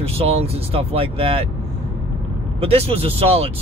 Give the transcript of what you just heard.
Songs and stuff like that. But this was a solid